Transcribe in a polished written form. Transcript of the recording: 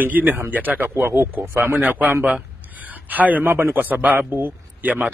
Wengine hamjataka kuwa huko. Fahamuni ya kwamba hayo mambo ni kwa sababu ya.